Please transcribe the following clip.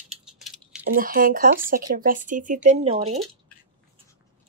And the handcuffs so I can arrest you if you've been naughty.